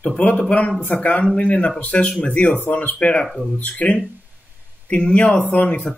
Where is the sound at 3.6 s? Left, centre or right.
Left.